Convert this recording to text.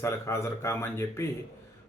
హాజరు కామని చెప్పి.